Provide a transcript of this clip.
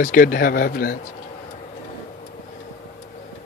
It's good to have evidence.